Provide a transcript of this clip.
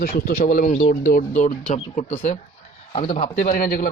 সুস্থ সবল এবং দৌড় দৌড় দৌড় ঝাঁপ করতেছে। আমি তো ভাবতে পারি না যেগুলো।